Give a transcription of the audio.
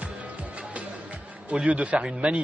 Au lieu de faire une manif.